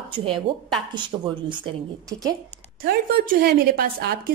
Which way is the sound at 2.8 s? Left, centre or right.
Right.